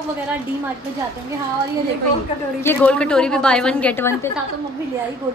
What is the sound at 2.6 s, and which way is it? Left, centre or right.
A woman's voice, centre.